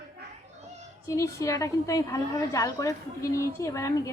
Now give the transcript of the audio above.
চিনির শিরাটা কিন্তু আমি ভালোভাবে জাল করে ফুটিয়ে নিয়েছি। এবার আমি